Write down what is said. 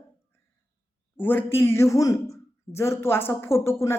वरती लिहून जर तो असा फोटो कुणा.